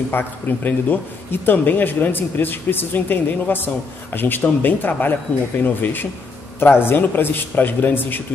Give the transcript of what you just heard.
Impacto para o empreendedor e também as grandes empresas que precisam entender a inovação. A gente também trabalha com Open Innovation, trazendo para as grandes instituições.